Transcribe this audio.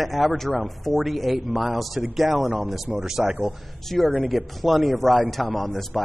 Average around 48 miles to the gallon on this motorcycle, so you are going to get plenty of riding time on this bike.